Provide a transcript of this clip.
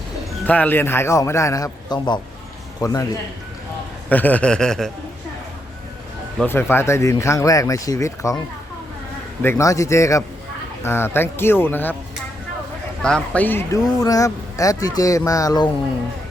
ถ้าเรียนหายก็ออกไม่ได้นะครับ ต้องบอกคนนั่นอีก รถไฟฟ้าใต้ดินครั้งแรกในชีวิตของเด็กน้อยจีเจกับthank you นะครับ ตามไปดูนะครับแอดจีเจมาลง